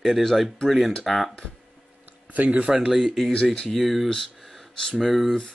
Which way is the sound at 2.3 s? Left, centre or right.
Right.